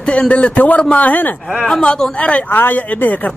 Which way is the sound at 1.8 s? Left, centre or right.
Centre.